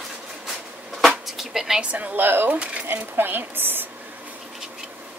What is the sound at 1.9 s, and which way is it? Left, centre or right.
Speech, right.